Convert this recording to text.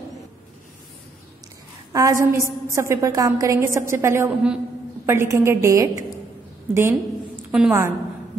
आज हम इस सफ़े पर काम करेंगे। सबसे पहले हम ऊपर लिखेंगे डेट, दिन, उन्वान।